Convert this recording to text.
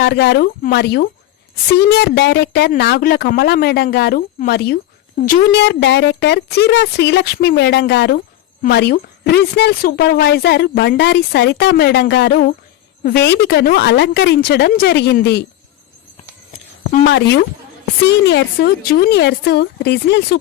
గారు మరియు senior director నాగుల కమల madam గారు మరియు జూనియర్ డైరెక్టర్ చిర్రా శ్రీలక్ష్మి మేడం గారు మరియు regional supervisor Bandari Saritha madam గారు వేదికను అలంకరించడం జరిగింది. మరియు seniors, juniors, regional.